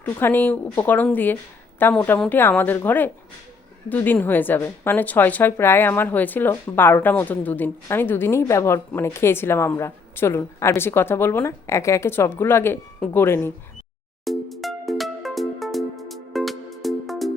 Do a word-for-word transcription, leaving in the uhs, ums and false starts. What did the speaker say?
একটুখানি উপকরণ দিয়ে তা মোটামুটি আমাদের ঘরে দুদিন হয়ে যাবে। মানে ছয় ছয় প্রায় আমার হয়েছিল বারোটা মতন দুদিন, আমি দুদিনই ব্যবহার মানে খেয়েছিলাম আমরা। চলুন আর বেশি কথা বলবো না, একে একে চপগুলো আগে গড়ে নিই।